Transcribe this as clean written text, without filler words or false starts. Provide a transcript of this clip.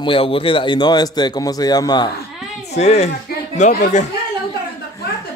Muy aburrida. Y no, ¿cómo se llama? Sí. No, porque... Le gusta reventar.